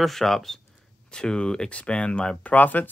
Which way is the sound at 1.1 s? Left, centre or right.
Centre.